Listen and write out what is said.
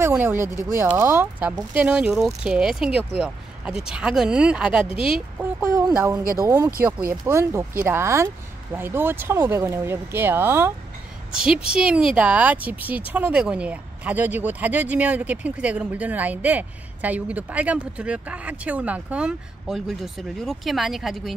1,500원에 올려드리고요. 자, 목대는 요렇게 생겼고요. 아주 작은 아가들이 꼬욕꼬욕 나오는 게 너무 귀엽고 예쁜 도끼란 이 아이도 1,500원에 올려볼게요. 집시입니다. 집시 1,500원이에요. 다져지고 다져지면 이렇게 핑크색으로 물드는 아이인데, 자, 여기도 빨간 포트를 꽉 채울 만큼 얼굴 두수를 이렇게 많이 가지고 있는.